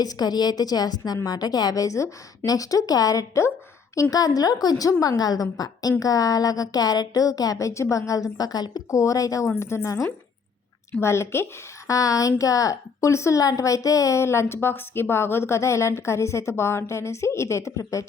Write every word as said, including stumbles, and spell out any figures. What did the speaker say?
Curry అయితే చేస్తున్నాను అనమాట. Cabbage, next carrot, ఇంకా అందులో కొంచెం బంగాళదుంప, ఇంకా అలాగా క్యారెట్, క్యాబేజ్, బంగాళదుంప కలిపి కూర అయితే వండుతున్నాను వాళ్ళకి. ఇంకా పులుసులు లాంటివి అయితే లంచ్ బాక్స్కి బాగోదు కదా, ఎలాంటి కర్రీస్ అయితే బాగుంటాయి అనేసి ఇదైతే ప్రిపేర్.